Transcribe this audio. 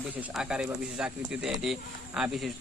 বিশেষ আকারে বা বিশেষ আকৃতিতে এটি বিশেষ।